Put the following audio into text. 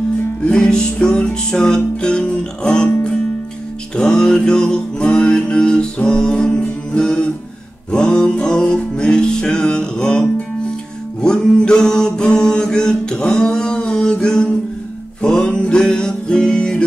Licht und Schatten ab, strahl doch meine Sonne warm auf mich herab, wunderbar getragen von der Frieden.